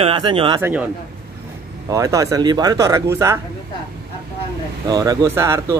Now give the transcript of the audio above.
Asan yun? Asan yun? Oh, ito, 1,000. Ano to? Ragusa? Ragusa, R200. Oh, Ragusa R200.